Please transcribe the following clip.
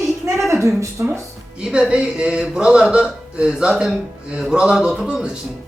İlk nerede duymuştunuz? İBF'yi buralarda zaten buralarda oturduğumuz için.